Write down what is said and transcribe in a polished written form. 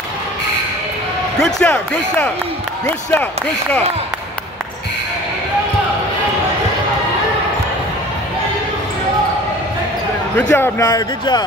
Good shot, good shot, good shot, good shot. Good job, Naya, good job.